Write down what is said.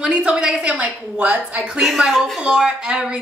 When he told me that yesterday, I'm like, what? I cleaned my whole floor, everything.